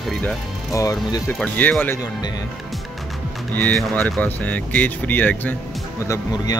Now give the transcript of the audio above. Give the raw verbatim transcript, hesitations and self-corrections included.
ख़रीदा है और मुझे सिर्फ ये वाले जो अंडे हैं ये हमारे पास हैं, cage free eggs हैं, मतलब मुर्गियाँ।